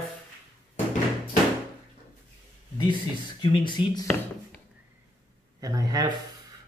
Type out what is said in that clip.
This is cumin seeds, and I have